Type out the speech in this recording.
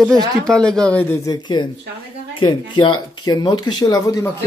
טיפה לגרד את זה, כן. אפשר לגרד? כן, כי מאוד קשה לעבוד עם.